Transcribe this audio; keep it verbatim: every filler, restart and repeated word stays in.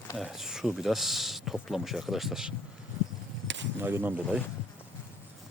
Evet, su biraz toplamış arkadaşlar. Naylondan dolayı.